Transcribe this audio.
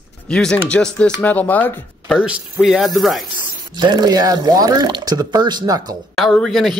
Using just this metal mug, first we add the rice. Then we add water to the first knuckle. How are we going to